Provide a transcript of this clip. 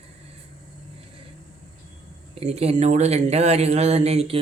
എനിക്ക് എന്നോട് എന്റെ കാര്യങ്ങൾ തന്നെ എനിക്ക്.